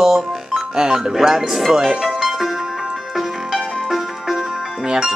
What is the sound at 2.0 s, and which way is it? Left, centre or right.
Music, centre.